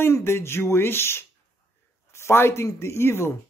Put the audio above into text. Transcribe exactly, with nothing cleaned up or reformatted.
The Jewish fighting the evil.